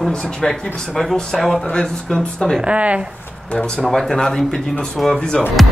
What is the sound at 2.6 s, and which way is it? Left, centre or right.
Speech, right.